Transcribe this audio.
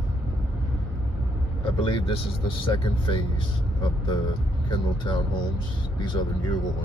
I believe this is the second phase of the Kendalltown homes. These are the newer